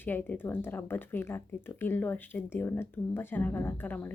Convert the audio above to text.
ಆಯ್ತಿತ್ತು, ಒಂಥರ ಹಬ್ಬದ ಫೀಲ್ ಆಗ್ತಿತ್ತು. ಇಲ್ಲೂ ಅಷ್ಟೇ ದೇವ್ರನ್ನ ತುಂಬ ಚೆನ್ನಾಗಿ ಅಲಂಕಾರ ಮಾಡಿ.